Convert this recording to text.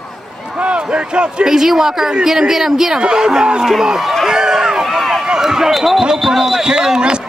There he comes. He's you, Walker. Get him, get him, get him. Come on, guys, come on. Copeland on the carry.